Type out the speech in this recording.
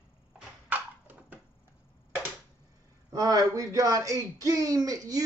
All right, we've got a game